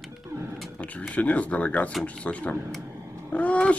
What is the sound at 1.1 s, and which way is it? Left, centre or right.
Speech, centre.